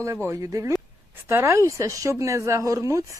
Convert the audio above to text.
Поливаю. Дивлюсь, стараюся, щоб не загорнути.